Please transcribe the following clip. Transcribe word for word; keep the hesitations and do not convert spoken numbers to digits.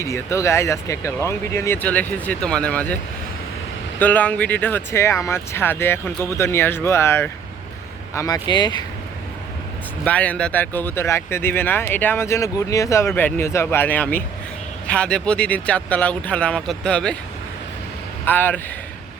Video. তো guys, আজকে একটা লং ভিডিও নিয়ে চলে এসেছি তোমাদের মাঝে। তো লং ভিডিওটা হচ্ছে আমার ছাদে এখন কবুতর নিয়ে আসবো, আর আমাকে বারান্দা তার কবুতর রাখতে দিবে না। এটা আমার জন্য গুড নিউজ, আবার ব্যাড নিউজ। আবার আমি ছাদে প্রতিদিন চারতলা উঠানামা করতে হবে। আর।